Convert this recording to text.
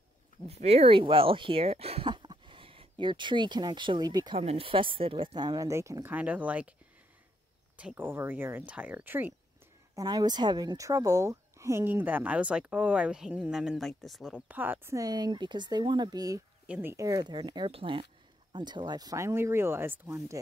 very well here, your tree can actually become infested with them and they can kind of like take over your entire tree. And I was having trouble hanging them. I was like, oh, I was hanging them in like this little pot thing because they want to be in the air. They're an air plant. Until I finally realized one day.